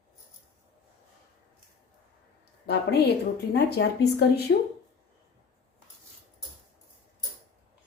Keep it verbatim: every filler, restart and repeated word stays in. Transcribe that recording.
તો આપણે એક રોટલીના ચાર પીસ કરીશું.